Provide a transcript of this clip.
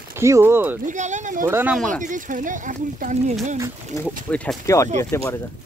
के हो? निकाल न। छोड न मलाई। समातेकै छैन, आफूले तान्ने होइन। ओहो, ठ्याक्कै हड्डी जस्तै परेछ।